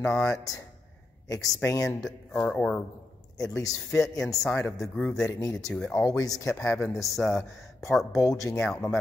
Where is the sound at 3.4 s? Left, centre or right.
Left.